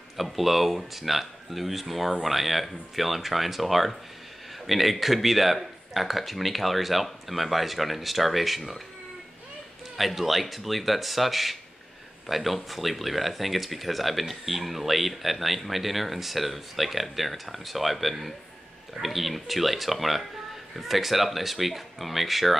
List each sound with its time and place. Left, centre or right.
0.2 s speech: centre
9.9 s speech: centre